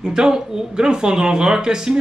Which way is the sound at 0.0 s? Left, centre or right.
Centre.